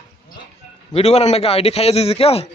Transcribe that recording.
Video বানান নাকি ID খাইয়ে দিয়েছি কে?